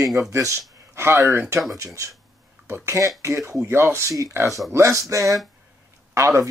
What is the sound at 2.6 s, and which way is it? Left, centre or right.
Speech, right.